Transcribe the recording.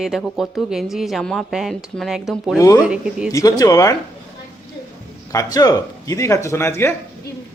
দেখো কত গেঞ্জি, জামা, প্যান্ট মানে একদম পরে পরে রেখে দিয়েছে। কি করছো বাবান? খাচ্ছ? কি দিয়ে খাচ্ছ সোনা আজকে?